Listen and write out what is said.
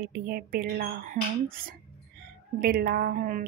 है Birla Holmes. Birla Holmes.